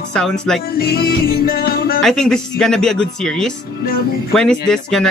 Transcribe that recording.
Sounds like I think this is gonna be a good series. When is this gonna